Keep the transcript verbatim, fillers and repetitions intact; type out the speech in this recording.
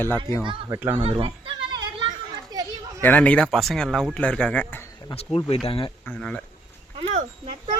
எல்லாத்தையும் வெட்டலாம்னு வந்துடுவோம். ஏன்னா இன்றைக்கி தான் பசங்க எல்லாம் வீட்டில் இருக்காங்க, எல்லாம் ஸ்கூல் போயிட்டாங்க. அதனால். மெத்த.